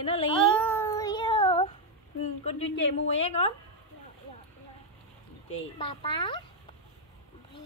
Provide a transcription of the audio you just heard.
ណាលីកូនជួយជេមួយហ៎កូនជេ ប៉ាប៉ា។